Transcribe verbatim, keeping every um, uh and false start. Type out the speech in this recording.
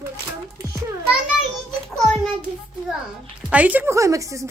Ben de ayıcık koymak istiyorum. Ayıcık mı koymak istiyorsun?